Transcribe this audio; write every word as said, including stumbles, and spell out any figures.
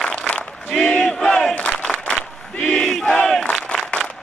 Defense! Defense!